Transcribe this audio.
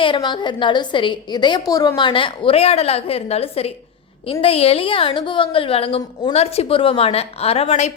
நேரமாக இருந்தாலும் சரி, இதயபூர்வமான உரையாடலாக இருந்தாலும் சரி, இந்த எளிய அனுபவங்கள் வழங்கும் உணர்ச்சி பூர்வமான அரவணைப்பு.